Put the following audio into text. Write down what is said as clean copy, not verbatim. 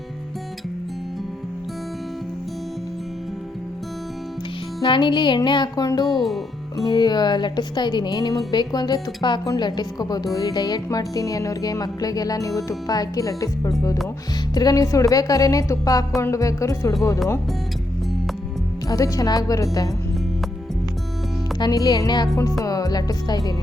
ನಾನಿಲ್ಲಿ ಎಣ್ಣೆ ಹಾಕ್ಕೊಂಡು ಲಟ್ಟಿಸ್ತಾ ಇದ್ದೀನಿ. ನಿಮಗೆ ಬೇಕು ಅಂದರೆ ತುಪ್ಪ ಹಾಕ್ಕೊಂಡು ಲಟ್ಟಿಸ್ಕೋಬೋದು. ಈ ಡಯಟ್ ಮಾಡ್ತೀನಿ ಅನ್ನೋರಿಗೆ, ಮಕ್ಕಳಿಗೆಲ್ಲ ನೀವು ತುಪ್ಪ ಹಾಕಿ ಲಟ್ಟಿಸ್ಬಿಡ್ಬೋದು. ತಿರ್ಗಾ ನೀವು ಸುಡ್ಬೇಕಾದ್ರೇ ತುಪ್ಪ ಹಾಕ್ಕೊಂಡು ಬೇಕಾದ್ರೂ ಸುಡ್ಬೋದು, ಅದು ಚೆನ್ನಾಗಿ ಬರುತ್ತೆ. ನಾನಿಲ್ಲಿ ಎಣ್ಣೆ ಹಾಕ್ಕೊಂಡು ಲಟ್ಟಿಸ್ತಾ ಇದ್ದೀನಿ.